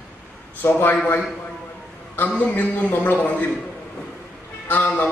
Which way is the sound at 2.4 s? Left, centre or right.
Left.